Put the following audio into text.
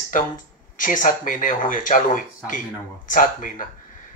System 6-7 महीने हुए चालू हुई। 7 महीना हुआ। 7 महीना।